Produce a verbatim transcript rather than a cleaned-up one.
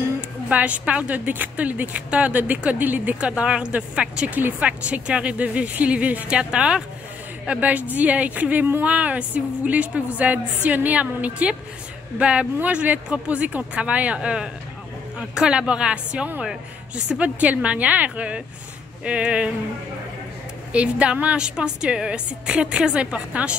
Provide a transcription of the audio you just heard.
Ben, je parle de décrypter les décrypteurs, de décoder les décodeurs, de fact-checker les fact-checkers et de vérifier les vérificateurs. Euh, ben, je dis, euh, écrivez-moi euh, si vous voulez, je peux vous additionner à mon équipe. Ben, moi, je voulais te proposer qu'on travaille euh, en collaboration. Euh, je sais pas de quelle manière. Euh, euh, évidemment, je pense que c'est très, très important. Je